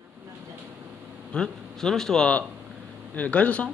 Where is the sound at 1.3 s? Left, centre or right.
Centre.